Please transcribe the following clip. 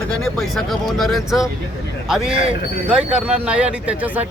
मार्गाने पैसा कमवणाऱ्यांचं आम्ही काही करणार नाही आणि त्याच्यासाठी.